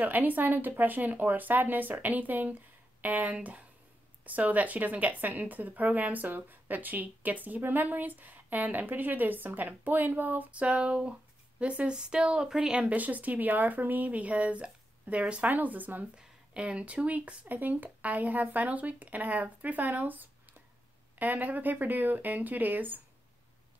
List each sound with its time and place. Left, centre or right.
0.0 s speech: right; by 12.8 s centre
12.8 s speech: right
16.2 s speech: right